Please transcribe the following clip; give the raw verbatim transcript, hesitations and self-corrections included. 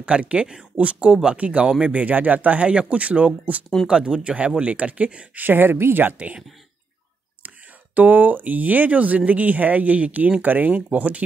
करके उसको बाकी गांव में भेजा जाता है या कुछ लोग उस उनका दूध जो है वो लेकर के शहर भी जाते हैं। तो ये जो ज़िंदगी है, ये यकीन करें, बहुत ही।